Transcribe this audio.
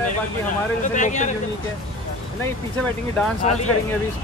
बाकी हमारे जैसे लोग तो यूनिक है। नहीं, पीछे बैठेंगे, डांस वांस करेंगे अभी।